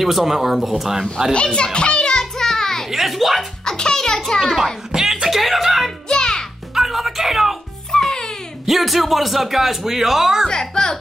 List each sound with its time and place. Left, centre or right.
0.0 s speech: centre
1.3 s children playing: left; by 2.9 s centre
2.9 s a sound: centre
3.6 s a child's voice: left
4.9 s a sound: centre
5.3 s music: centre
6.0 s music: left
6.7 s music: centre
7.9 s music: left
8.6 s speech: centre
10.5 s a child's voice: left